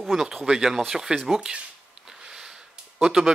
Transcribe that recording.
Vous nous retrouvez également sur Facebook,